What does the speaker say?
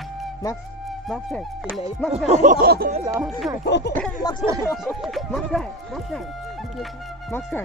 Mask, mask kai. Mask kai. Mask kai. Mask kai. Mask kai. Mask kai. Mask kai.